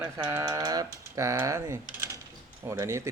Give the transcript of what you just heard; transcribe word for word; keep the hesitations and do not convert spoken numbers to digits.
นะครับจ๋านี่ โอ้เดี๋ยวนี้ติด